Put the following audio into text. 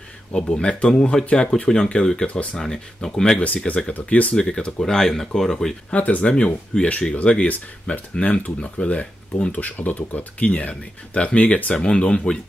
Abból megtanulhatják, hogy hogyan kell őket használni, de akkor megveszik ezeket a készülékeket, akkor rájönnek arra, hogy hát ez nem jó, hülyeség az egész, mert nem tudnak vele pontos adatokat kinyerni. Tehát még egyszer mondom, hogy